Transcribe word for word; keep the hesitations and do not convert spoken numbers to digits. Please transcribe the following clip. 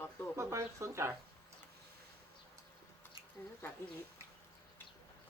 ตอบโต้ ไม่ค่อยสนใจ จากอีหลี